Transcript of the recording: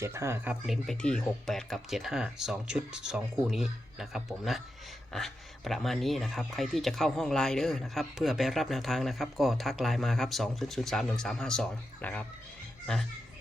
75 ครับเน้นไปที่ 68 กับ 75 2 ชุด 2 คู่นี้นะครับผมนะ อ่ะประมาณนี้นะครับ ใครที่จะเข้าห้องไลน์เด้อนะครับ เพื่อไปรับแนวทางนะครับ ก็ทักไลน์มาครับ 20031352 นะครับ นะ